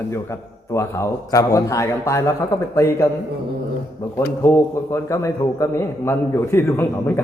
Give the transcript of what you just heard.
มันอยู่กับตัวเขา ครับผม เขาก็ถ่ายกันไปแล้วเขาก็ไปตีกัน บางคนถูกบางคนก็ไม่ถูกก็มีมันอยู่ที่ดวงเขาเหมือนกัน